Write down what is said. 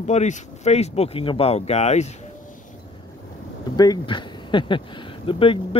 Everybody's Facebooking about, guys. The big, the big